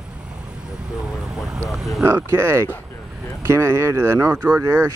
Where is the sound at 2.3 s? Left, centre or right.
Right.